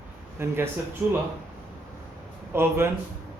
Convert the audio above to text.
দেন গ্যাসের চুলা, ওভেন।